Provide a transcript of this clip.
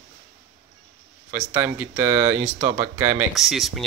First time kita install pakai Maxxis punya.